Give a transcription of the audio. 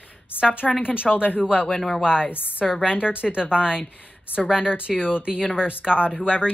Stop trying to control the who, what, when, where, why. Surrender to divine. Surrender to the universe, God, whoever.